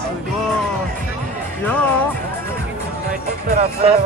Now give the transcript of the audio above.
すごい。よ。